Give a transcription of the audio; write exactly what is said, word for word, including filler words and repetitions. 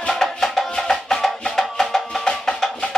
(no speech)